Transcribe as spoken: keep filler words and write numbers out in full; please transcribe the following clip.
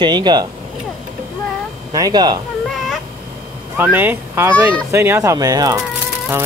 选一个，哪一个？草莓。好，所以所以你要草莓哈，草莓。